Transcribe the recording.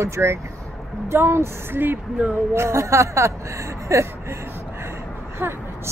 Drink. Don't sleep no more.